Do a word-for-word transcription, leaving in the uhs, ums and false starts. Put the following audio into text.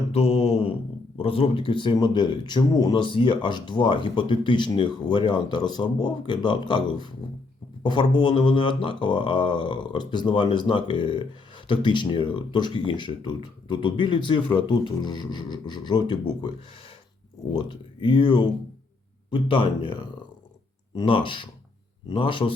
До розробників цієї моделі. Чому у нас є аж два гіпотетичних варіанти розфарбовки? Да, от як, пофарбовані вони однаково, а розпізнавальні знаки тактичні трошки інші тут. Тут, тут білі цифри, а тут ж- ж- ж- жовті букви. От. І питання: нащо? Нащо?